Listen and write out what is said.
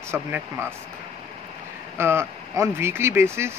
Subnet mask. On weekly basis,